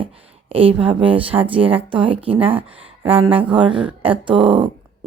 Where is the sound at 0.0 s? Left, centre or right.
Right.